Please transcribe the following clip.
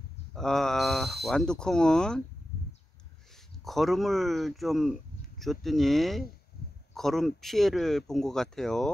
완두콩은 거름을 좀 줬더니 거름 피해를 본 것 같아요.